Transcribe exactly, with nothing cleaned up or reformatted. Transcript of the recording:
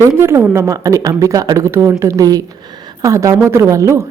డేంజర్లో ఉన్నామా అని అంబిక అడుగుతూ ఉంటుంది. ఆ దామోదర్ వాళ్ళు.